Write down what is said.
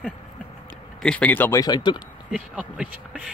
És megint abba is hagytuk. És abba is.